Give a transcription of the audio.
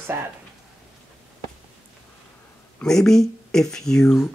Set. Maybe if you